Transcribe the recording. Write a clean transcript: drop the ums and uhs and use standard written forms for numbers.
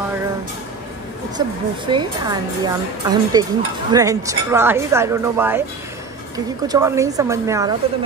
और it's a buffet and I am taking French fries. I don't know why, क्योंकि कुछ और नहीं समझ में आ रहा था तो।